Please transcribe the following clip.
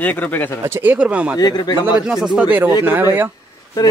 1 रुपए का सर। अच्छा 1 रुपए में मात्र, 1 रुपए का मात्र मतलब इतना सस्ता दे रहे हो सिंदूर, 1 रुपए अपना है भैया। सर।